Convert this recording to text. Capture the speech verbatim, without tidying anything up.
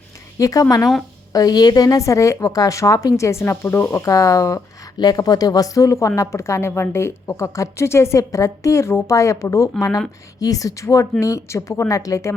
ఇక మనం ఏదైనా సరే ఒక షాపింగ్ చేసినప్పుడు, ఒక లేకపోతే వస్తువులు కొన్నప్పుడు కానివ్వండి, ఒక ఖర్చు చేసే ప్రతి రూపాయి అప్పుడు మనం ఈ స్విచ్ బోర్డ్ని చెప్పుకున్నట్లయితే.